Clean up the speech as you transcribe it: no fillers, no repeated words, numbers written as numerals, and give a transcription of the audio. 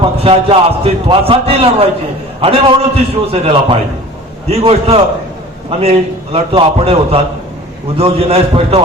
पक्षाच्या अस्तित्वासाठी लढवायची आणि म्हणून ती शिवसेनेला पाहिजे. ही गोष्ट आम्ही लढतो, आपण होतात. उद्धवजींना स्पष्ट.